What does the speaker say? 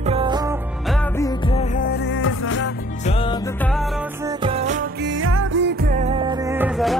अभी ठहरे जरा, चांद तारों से कहो कि अभी ठहरे जरा।